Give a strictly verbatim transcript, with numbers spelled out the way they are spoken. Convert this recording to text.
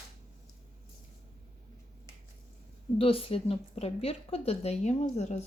Дослідну пробірку додаємо зразок.